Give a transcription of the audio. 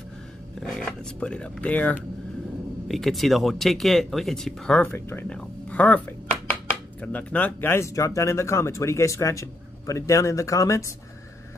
All right, let's put it up there. We could see the whole ticket. We can see perfect right now. Perfect. Good luck, knock. Guys, drop down in the comments. What are you guys scratching? Put it down in the comments.